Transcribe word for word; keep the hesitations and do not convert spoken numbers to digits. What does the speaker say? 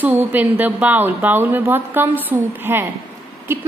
Soup in the bowl. Bowl में बहुत कम soup है। कितना?